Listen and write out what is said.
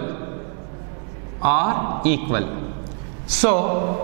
Are equal. So